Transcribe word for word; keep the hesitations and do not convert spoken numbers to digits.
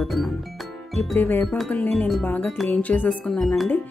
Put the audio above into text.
ఇప్పుడు ఈ వేపాకుల్ని నేను బాగా క్లీన్ చేసేసుకున్నానండి.